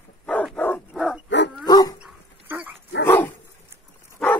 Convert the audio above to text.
(no speech)